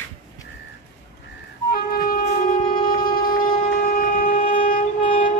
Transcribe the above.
(no speech)